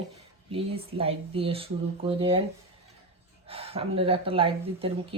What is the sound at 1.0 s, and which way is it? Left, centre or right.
A woman's voice, centre.